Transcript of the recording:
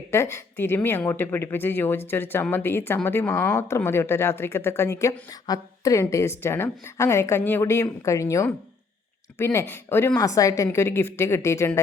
ഇട്ട് തിരുമ്മി അങ്ങോട്ട് പിടിപ്പിച്ച് യോജിച്ചൊരു ചമ്മന്തി. ഈ ചമ്മന്തി മാത്രം മതി കേട്ടോ രാത്രിക്കത്തെ കഞ്ഞിക്ക്, അത്രയും ടേസ്റ്റാണ്. അങ്ങനെ കഞ്ഞികുടിയും കഴിഞ്ഞു. പിന്നെ ഒരു മാസമായിട്ട് എനിക്കൊരു ഗിഫ്റ്റ് കിട്ടിയിട്ടുണ്ട്.